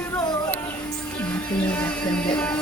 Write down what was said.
Ina piny dak piny.